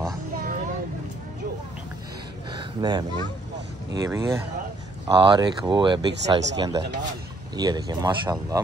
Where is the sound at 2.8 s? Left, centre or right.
Centre.